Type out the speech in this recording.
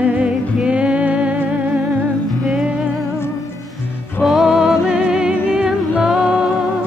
Can't help falling in love.